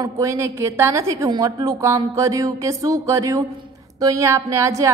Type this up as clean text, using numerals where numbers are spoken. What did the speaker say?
પણ કોઈને કહેતા નથી કે હું આટલું કામ કર્યું કે શું કર્યું. તો અહીંયા આપણે આજે.